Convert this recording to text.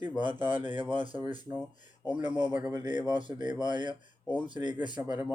വാതാലയവാസ വിഷ്ണു. ഓം നമോ ഭഗവതേ വാസുദേവായ. ഓം ശ്രീകൃഷ്ണ.